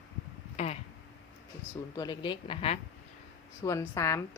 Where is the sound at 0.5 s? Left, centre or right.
Left.